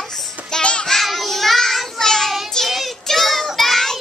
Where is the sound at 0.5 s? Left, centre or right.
Left.